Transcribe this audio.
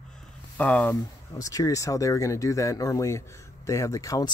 I was curious how they were going to do that. Normally they have the council.